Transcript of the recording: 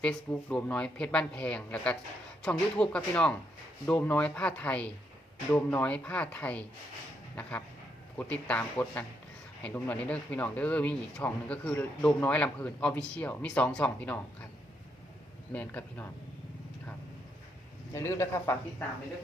Facebook โดมน้อยเพชรบ้านแพง แล้วก็ช่อง YouTube ครับพี่น้อง โดมน้อยผ้าไทย โดมน้อยผ้าไทยนะครับ กดติดตามกดนั้นให้โดมน้อยเด้อพี่น้องเด้อมีอีกช่องหนึ่งก็คือโดมน้อยลำเพลิน Official มีสองช่องพี่น้องครับ แม่นครับพี่น้องครับ อย่าลืมนะครับฝากติดตามไปด้วย